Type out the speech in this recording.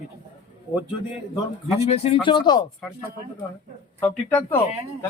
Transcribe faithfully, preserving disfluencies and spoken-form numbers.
ওর যদি ধরুন দিদি বেশি নিচ্ছ না তো? সাড়ে সাতশো টাকা হয়। সব ঠিকঠাক তো?